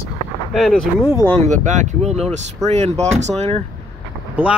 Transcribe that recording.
And as we move along to the back, you will notice spray-in box liner, black.